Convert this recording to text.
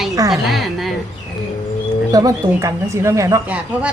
อีกก็น่านะ แต่มันตรงกันจังซี่เนาะแม่เนาะ จ้ะเพราะว่า